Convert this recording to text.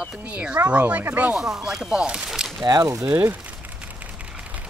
Up in the air. Throw 'em like a baseball. Throw 'em like a ball. That'll do.